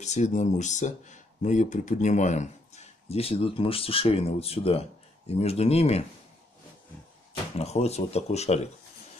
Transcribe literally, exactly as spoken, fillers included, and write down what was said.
Трапециевидная мышца, мы ее приподнимаем. Здесь идут мышцы шейные, вот сюда. И между ними находится вот такой шарик.